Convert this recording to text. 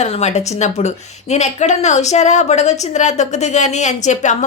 అనమాట చిన్నప్పుడు. నేను ఎక్కడన్నా హుషారా బుడగొచ్చిందిరా తొక్కుదు కానీ అని చెప్పి అమ్మ.